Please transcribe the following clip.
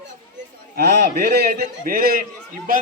వేరే అయితే వేరే ఇబ్బంది.